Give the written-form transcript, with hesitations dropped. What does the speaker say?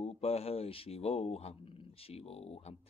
शिवोऽहं शिवोऽहं।